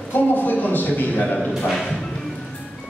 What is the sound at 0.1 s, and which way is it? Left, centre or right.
A man's voice, left.